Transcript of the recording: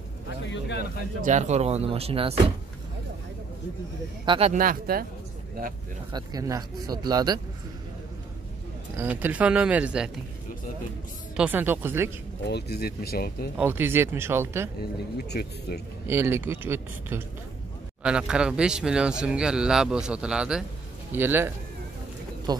Jarqo'rg'onni mashinasi. Faqat naqdda? Naqd. Faqatgina naqd sotiladi. Telefon nomeringizni ayting. 99lik 676 676 53 34. 53 34. Mana 45 million so'mga Labo sotiladi. Yili.